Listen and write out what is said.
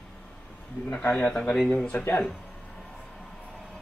Hindi mo na kaya tanggalin yung sa tiyan.